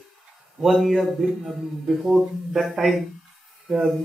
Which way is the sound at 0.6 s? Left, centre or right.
Centre.